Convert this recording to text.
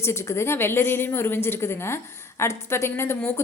இருக்குதுங்க. வெள்ளரியிலையுமே ஒரு விஞ்சு இருக்குதுங்க. அடுத்து பார்த்தீங்கன்னா இந்த மூக்கு.